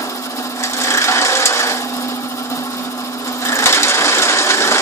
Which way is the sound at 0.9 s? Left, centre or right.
Left.